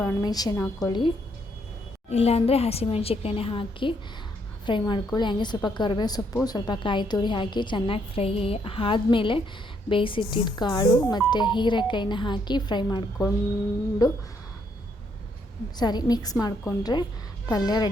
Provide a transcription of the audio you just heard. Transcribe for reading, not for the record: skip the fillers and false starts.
ಒಣಮೆಣ್ಸಿನ ಹಾಕ್ಕೊಳ್ಳಿ, ಇಲ್ಲಾಂದರೆ ಹಸಿಮೆಣ್ಸಿನ್ಕಾಯಿನೇ ಹಾಕಿ ಫ್ರೈ ಮಾಡ್ಕೊಳ್ಳಿ. ಹಾಗೆ ಸ್ವಲ್ಪ ಕರಿಬೇವು ಸೊಪ್ಪು, ಸ್ವಲ್ಪ ಕಾಯಿ ತುರಿ ಹಾಕಿ ಚೆನ್ನಾಗಿ ಫ್ರೈ ಆದಮೇಲೆ ಬೇಯಿಸಿಟ್ಟಿದ್ದ ಕಾಳು ಮತ್ತು ಹೀರೆಕಾಯಿನ ಹಾಕಿ ಫ್ರೈ ಮಾಡಿಕೊಂಡು, ಸಾರಿ, ಮಿಕ್ಸ್ ಮಾಡಿಕೊಂಡ್ರೆ ಪಲ್ಯ ರೆಡಿ.